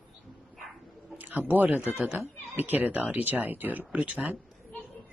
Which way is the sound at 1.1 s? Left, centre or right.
Right.